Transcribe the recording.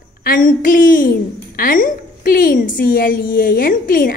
Unclean, unclean, C-L-E-A-N, clean.